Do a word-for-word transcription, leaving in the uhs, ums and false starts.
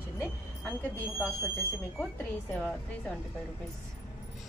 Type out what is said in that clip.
వచ్చింది. అందుకే దీని కాస్ట్ వచ్చేసి మీకు three seven three seventy five rupees.